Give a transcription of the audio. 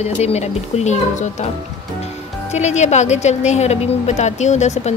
वजह से मेरा बिल्कुल नहीं यूज़ होता। चलिए जी अब आगे चलते हैं और अभी मैं बताती हूँ 10 से 15।